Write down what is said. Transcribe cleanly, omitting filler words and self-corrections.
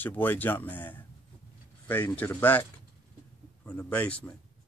It's your boy Jumpman, fading to the back from the basement.